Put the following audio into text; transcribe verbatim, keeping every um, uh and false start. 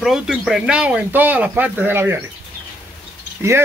Producto impregnado en todas las partes del aviario. Y